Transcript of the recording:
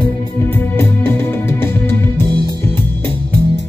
(no speech)